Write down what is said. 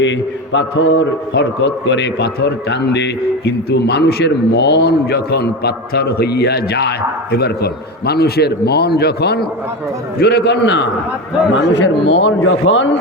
পাথর হরকত করে, পাথর টান দে, কিন্তু মানুষের মন যখন পাথর হইয়া যায়, এবার কর, মানুষের মন যখন, জোরে কর না, মানুষের মন যখন।